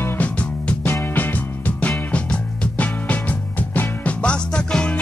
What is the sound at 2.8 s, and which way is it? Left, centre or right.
Music, left.